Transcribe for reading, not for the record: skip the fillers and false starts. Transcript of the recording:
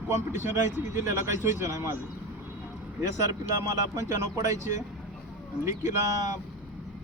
Competition राहायचं की जिल्ह्याला काहीच व्हायचं नाही माझं. SRPला मला 95 पडायचे, लेखीला.